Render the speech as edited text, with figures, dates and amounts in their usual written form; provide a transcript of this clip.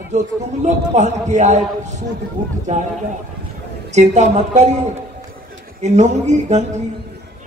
जो तुम लोग पहन के आए सूट बूट जाएगा। चिंता मत करिए, ये लुंगी गंजी।